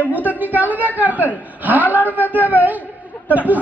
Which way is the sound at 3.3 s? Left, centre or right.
Right.